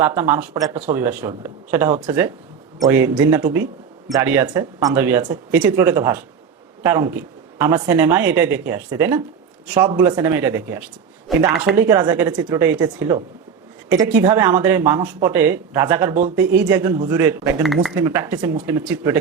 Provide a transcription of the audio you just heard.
আপনার মানুষ পরে একটা ছবি ভাসিয়ে উঠবে, সেটা হচ্ছে যে ওই জিন্না টুপি দাঁড়িয়ে আছে, পাঞ্জাবি আছে, এই চিত্রটা তো ভাসে। কারণ কি, আমরা সিনেমায় এটাই দেখে আসছি, তাই না? সবগুলো সিনেমা এটা দেখে আসছি, কিন্তু আসলেই কি রাজাকারের চিত্রটা এটা ছিল? এটা কিভাবে আমাদের এই মানসপটে রাজাকার বলতে এই যে একজন হুজুরের, একজন মুসলিমের, প্র্যাকটিসিং মুসলিমের চিত্র, এটা